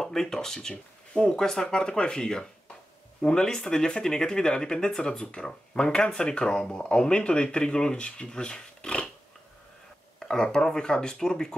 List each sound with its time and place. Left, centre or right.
0.0 s speech: centre
10.1 s speech: centre